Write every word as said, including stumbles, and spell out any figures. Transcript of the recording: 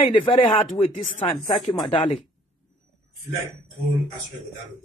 In a very hard way this time. Thank you, my darling. If you like, call Asue Ighodalo.